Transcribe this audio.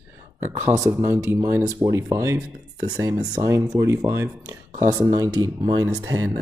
Or cos of 90 minus 45, that's the same as sine 45. Cos of 90 minus 10,